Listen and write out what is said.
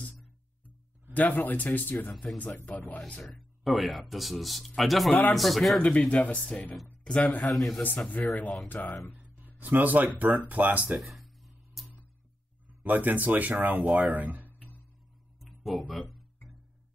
Definitely tastier than things like Budweiser. Oh yeah, this is... I definitely. But I'm prepared to be devastated because I haven't had any of this in a very long time. Smells like burnt plastic. Like the insulation around wiring. A little bit.